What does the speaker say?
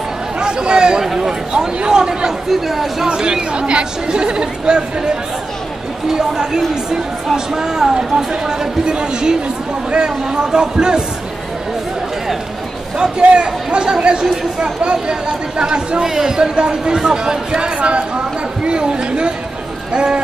Donc, nous, on est parti de Jarry, on a marché jusqu'au Square Phillips. Et puis, on arrive ici, puis franchement, on pensait qu'on avait plus d'énergie, mais c'est pas vrai, on en a encore plus. Donc, moi, j'aimerais juste vous faire part de la déclaration de Solidarité sans frontières en appui aux luttes.